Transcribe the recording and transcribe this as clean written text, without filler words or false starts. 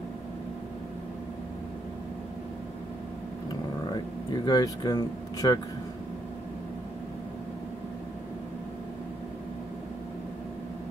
Alright, you guys can check.